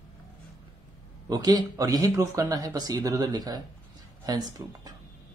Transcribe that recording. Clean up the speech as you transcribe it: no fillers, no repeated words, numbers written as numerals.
Okay, और यही proof करना है, बस इधर उधर लिखा है, हेंस प्रूव्ड।